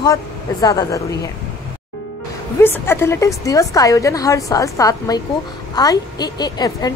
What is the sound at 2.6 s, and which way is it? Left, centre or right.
A woman's voice, centre.